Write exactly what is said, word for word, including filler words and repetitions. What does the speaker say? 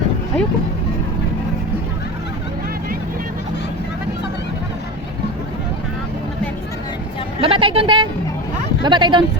Ayoko. Baba tayo doon, be. Baba tayo doon.